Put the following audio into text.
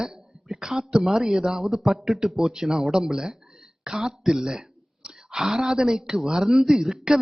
காத்து மாதிரி ஏதாவது பட்டுட்டு போச்சுன்னா உடம்புல காத்து இல்லை, ஆராதனைக்கு வந்து இருக்க.